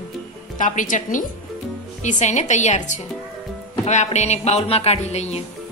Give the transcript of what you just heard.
તો આપણી ચટણી પીસાઈને તૈયાર છે. હવે આપણે એને એક બાઉલમાં કાઢી લઈએ.